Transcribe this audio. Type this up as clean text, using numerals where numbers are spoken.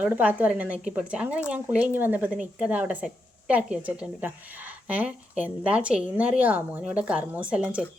അവളോട് പാത്ത് പറയുന്നത് നെക്കി പൊടിച്ച്. അങ്ങനെ ഞാൻ കുളി കഴിഞ്ഞ് വന്നപ്പോൾ തന്നെ ഇക്കത് അവിടെ സെറ്റാക്കി വെച്ചിട്ടുണ്ട് കേട്ടോ. എന്താ ചെയ്യുന്നറിയോ? മോനോട് കർമൂസെല്ലാം.